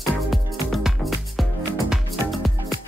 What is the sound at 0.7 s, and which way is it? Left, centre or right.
Music, centre.